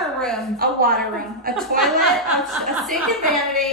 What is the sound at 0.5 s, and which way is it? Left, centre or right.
Speech, right.